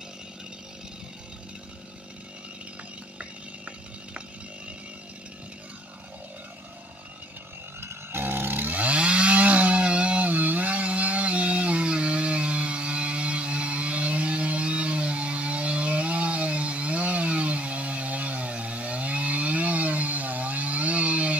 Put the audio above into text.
(no speech)